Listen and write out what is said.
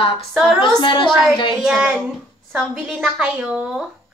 So, rose quartz. Ayan. So, bili na kayo.